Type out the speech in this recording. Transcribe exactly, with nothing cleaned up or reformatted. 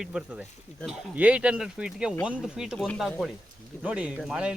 Feet ಬರ್ತದೆ. Eight hundred ಫೀಟ್ಗೆ ಒಂದು ಫೀಟ್ಗೆ ಒಂದು ಹಾಕೊಳ್ಳಿ ನೋಡಿ ಮಳೆ.